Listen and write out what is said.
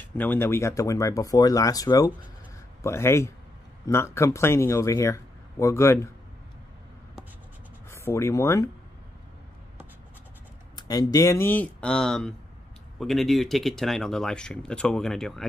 Knowing that we got the win right before last row. But hey, not complaining over here. We're good. 41. And Danny, we're going to do your ticket tonight on the live stream. That's what we're going to do. I